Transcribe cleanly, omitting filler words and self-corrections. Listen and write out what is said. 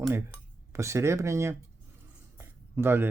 Вони посеребряні. Далі.